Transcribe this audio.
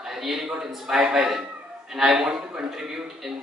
I really got inspired by them, and I want to contribute in